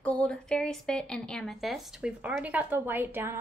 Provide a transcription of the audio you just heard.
Gold, Fairy Spit, and Amethyst. We've already got the white down.